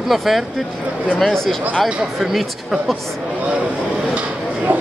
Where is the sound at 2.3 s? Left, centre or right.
Centre.